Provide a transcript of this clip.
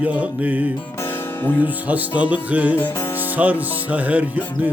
yanım. Uyuz hastalığı sarsa her yanım.